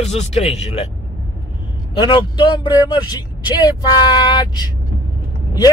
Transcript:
Pierzi crenjile. În octombrie, mă, și ce faci?